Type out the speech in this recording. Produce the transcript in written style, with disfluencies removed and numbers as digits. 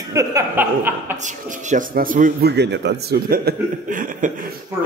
Сейчас нас выгонят отсюда.